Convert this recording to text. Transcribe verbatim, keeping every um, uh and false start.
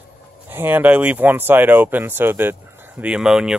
And I leave one side open so that the ammonia